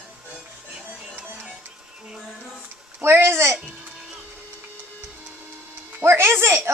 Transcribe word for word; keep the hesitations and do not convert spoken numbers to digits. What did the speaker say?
Where is it? Where is it?